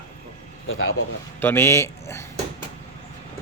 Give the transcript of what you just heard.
เปิดฝากระโปรงครับ ตัวนี้